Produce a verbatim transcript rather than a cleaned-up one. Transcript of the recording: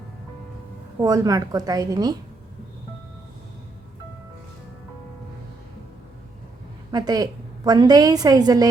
Hole ಮಾಡ್ಕೋತಾ ಇದ್ದೀನಿ. ಮತ್ತು ಒಂದೇ ಸೈಜಲ್ಲೇ.